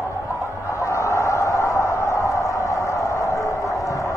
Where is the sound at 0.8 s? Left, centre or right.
Left.